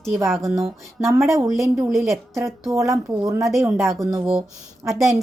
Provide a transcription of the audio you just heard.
ആകുന്നു, നമ്മുടെ ഉള്ളിന്റെ ഉള്ളിൽ എത്രത്തോളം പൂർണ്ണതയുണ്ടാകുന്നുവോ.